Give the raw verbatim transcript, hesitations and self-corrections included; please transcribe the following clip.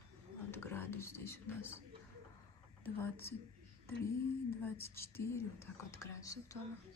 Вот градус здесь у нас двадцать три, двадцать четыре, вот так вот градусов дома.